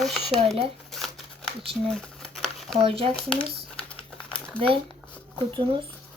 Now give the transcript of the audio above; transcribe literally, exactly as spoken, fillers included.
Şöyle içine koyacaksınız ve kutunuz.